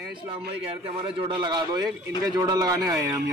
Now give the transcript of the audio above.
इस्लाम भाई कह रहे थे हमारा जोड़ा लगा दो एक, इनका जोड़ा लगाने आए हैं हम।